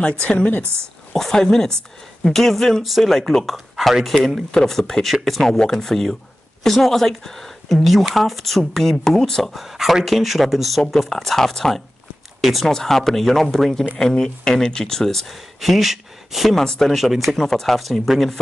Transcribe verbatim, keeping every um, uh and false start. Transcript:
Like ten minutes or five minutes. Give him, say like, look, Harry Kane, get off the pitch. It's not working for you. It's not like, you have to be brutal. Harry Kane should have been subbed off at halftime. It's not happening. You're not bringing any energy to this. He, sh- him and Sterling should have been taken off at halftime, bringing